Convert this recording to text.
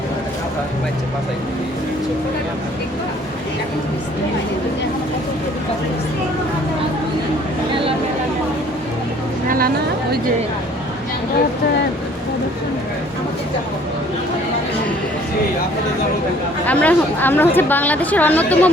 মেলা না, ওই যে এটা হচ্ছে প্রদর্শনী। আমরা হচ্ছে বাংলাদেশের অন্যতম।